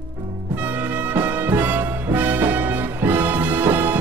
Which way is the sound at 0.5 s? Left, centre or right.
Right.